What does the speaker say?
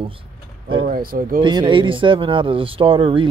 All right, so it goes Pin 87 out of the starter relay.